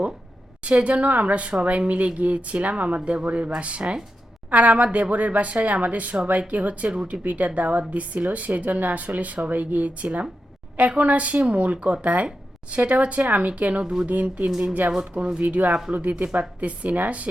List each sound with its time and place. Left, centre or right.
0.6 s a woman's voice: right